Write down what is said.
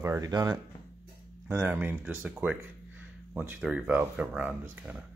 I've already done it. And then, I mean, just a quick, once you throw your valve cover on, just kind of